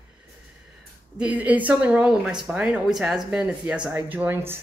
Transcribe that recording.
It's something wrong with my spine, always has been. It's the SI joints.